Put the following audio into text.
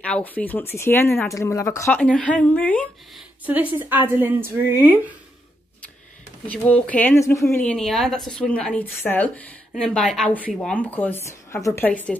Alfie's once he's here, and then Adalynn will have a cot in her home room. So this is Adalyn's room. As you walk in, there's nothing really in here. That's a swing that I need to sell and then buy Alfie one because I've replaced his.